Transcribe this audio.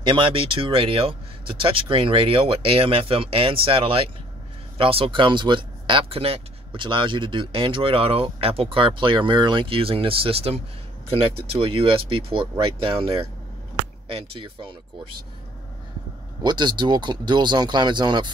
MIB2 radio. It's a touchscreen radio with AM, FM, and satellite. It also comes with App Connect, which allows you to do Android Auto, Apple CarPlay, or MirrorLink using this system, connected to a USB port right down there, and to your phone, of course. With this dual zone climate zone up